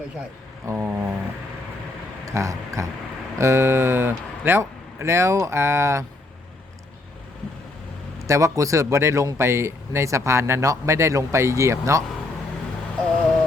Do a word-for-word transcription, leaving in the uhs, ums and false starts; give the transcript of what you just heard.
ไม่ใช่ อ๋อ ครับครับเออแล้วแล้วอ่า แต่ว่ากูเสิร์ตบ่ได้ลงไปในสะพานนั้นเนาะไม่ได้ลงไปเหยียบเนาะ เออ